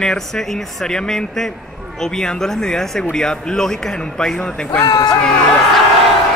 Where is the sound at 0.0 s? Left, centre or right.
Centre.